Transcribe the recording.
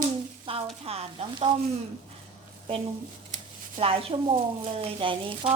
เตาถ่านต้องต้ม เป็น หลายชั่วโมงเลย แต่นี้ก็